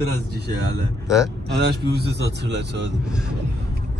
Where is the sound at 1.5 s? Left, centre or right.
Right.